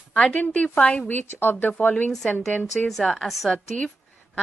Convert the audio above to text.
Identify which of the following sentences are assertive.